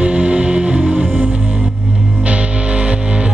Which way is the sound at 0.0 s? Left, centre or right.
Right.